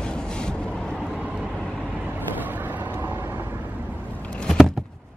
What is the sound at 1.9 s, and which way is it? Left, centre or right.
Vehicle, right.